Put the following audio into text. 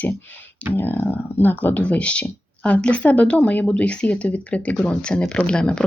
на кладовищі. А для себе вдома я буду їх сіяти в відкритий ґрунт, це не проблема.